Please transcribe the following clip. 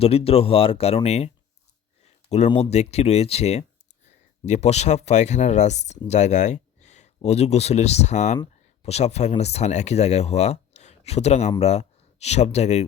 দরিদ্র হওয়ার কারণে গুলোর মধ্যে একটি রয়েছে যে প্রস্রাব পায়খানার জায়গায় অজু গোসলের স্থান, প্রস্রাব পায়খানার স্থান একই জায়গায় হওয়া। সুতরাং আমরা সব জায়গায়।